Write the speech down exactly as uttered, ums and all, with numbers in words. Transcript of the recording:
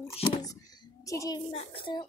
She's T J Maxx didn't.